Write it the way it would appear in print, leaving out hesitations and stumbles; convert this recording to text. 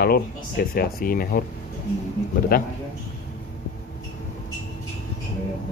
Calor, que sea así mejor, ¿verdad?